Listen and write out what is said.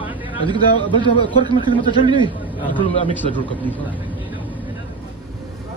دې کې دا بل کور کې مخکې مته جوړ نه وي، ټول مکس لا جوړ کړ.